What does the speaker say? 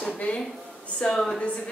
So the